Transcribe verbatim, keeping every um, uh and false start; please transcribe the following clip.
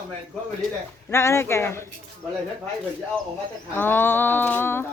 แม่นความอีหลีแหละ นั่นอะไรแก บ่เลยเฮ็ดไผเพิ่นสิเอาออกมาแต่ขาย อ๋อ.